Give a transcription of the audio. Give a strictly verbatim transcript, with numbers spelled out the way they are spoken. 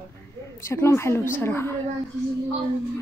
شكلهم حلو بصراحة.